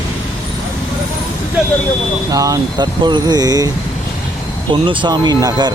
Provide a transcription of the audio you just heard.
நான் தற்பொழுது பொன்னுசாமி நகர்.